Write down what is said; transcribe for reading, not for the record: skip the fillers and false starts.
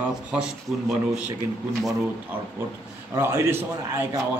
First कुन बन्यो, second कुन बन्यो, थर्ड, फोर्थ र अहिलेसम्म आएका।